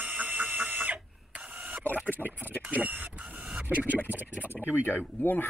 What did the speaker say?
Here we go, one